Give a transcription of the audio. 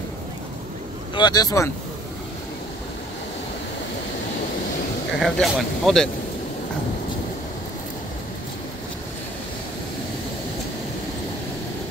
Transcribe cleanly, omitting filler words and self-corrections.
What about this one? Here, have that one. Hold it.